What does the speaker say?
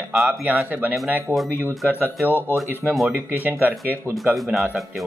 आप यहाँ से बने बनाए कोड भी यूज कर सकते हो और इसमें मॉडिफिकेशन करके खुद का भी बना सकते हो।